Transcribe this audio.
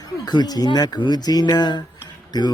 খুঁজি না খুঁজি না।